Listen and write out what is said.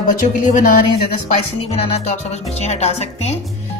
बच्चों के लिए बना रहे हैं, ज़्यादा स्पाइसी नहीं बनाना, तो आप सब्ज़ मिर्चें हटा सकते हैं।